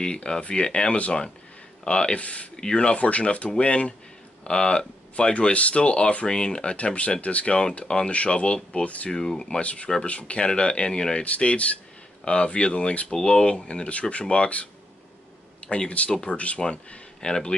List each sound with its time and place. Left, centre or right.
0.0 s speech: left
2.5 s speech: left
9.1 s speech: centre
9.6 s speech: left
11.2 s speech: left
13.1 s speech: left
15.9 s speech: left
17.2 s speech: left